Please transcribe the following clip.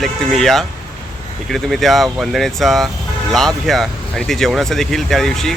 तुम्ही या इकडे, तुम्ही त्या वंदनेचा लाभ घ्या आणि ते जेवणाचा देखील त्या दिवशी.